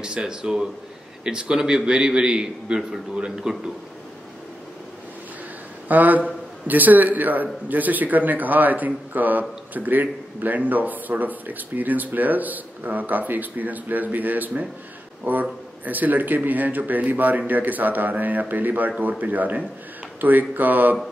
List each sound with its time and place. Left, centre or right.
0.3 s a man's voice: centre
5.9 s speech: right